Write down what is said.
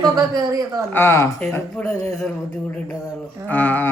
ചെരുപ്പിടാൻ ബുദ്ധിമുട്ടുണ്ടെന്നുള്ളൂ. ആ.